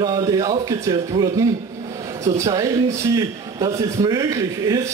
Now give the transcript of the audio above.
Gerade aufgezählt wurden, so zeigen sie, dass es möglich ist,